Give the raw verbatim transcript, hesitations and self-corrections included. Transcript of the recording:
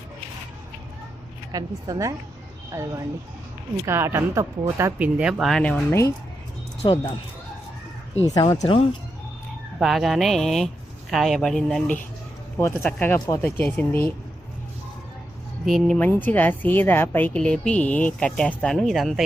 కనిపిస్తుందా? అదిగోండి, ఇంకా అటంతా పూత పిందె బాగానే ఉన్నాయి. చూద్దాం, ఈ సంవత్సరం బాగానే కాయబడిందండి. పూత చక్కగా పూత వచ్చేసింది. దీన్ని మంచిగా సీదా పైకి లేపి కట్టేస్తాను. ఇదంతా.